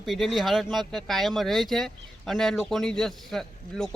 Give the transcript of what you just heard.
પીડેલી હાલતમાં કાયમ રહે છે અને લોકોની જે લોકો.